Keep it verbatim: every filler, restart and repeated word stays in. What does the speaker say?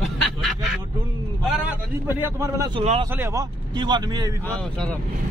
গতিকে নতুন ৰঞ্জিত বনিয়া, তোমাৰ বেলা ল'ৰা ছোৱালী হ'ব, কি কোৱা তুমি এই বিষয়ত?